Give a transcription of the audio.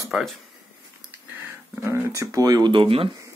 Спать. Тепло и удобно.